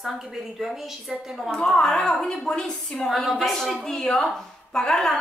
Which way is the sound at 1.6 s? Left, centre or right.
Centre.